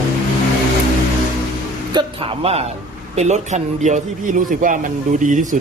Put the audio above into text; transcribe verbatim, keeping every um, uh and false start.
ก็ถามว่าเป็นรถคันเดียวที่พี่รู้สึกว่ามันดูดีที่สุด